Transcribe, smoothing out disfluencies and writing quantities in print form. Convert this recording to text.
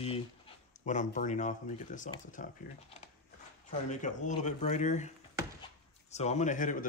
See what I'm burning off. Let me get this off the top here. Try to make it a little bit brighter. So I'm going to hit it with